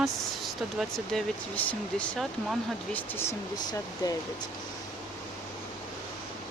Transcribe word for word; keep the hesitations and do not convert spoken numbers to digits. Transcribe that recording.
сто двадцять дев'ять вісімдесят, манго двісті сімдесят дев'ять.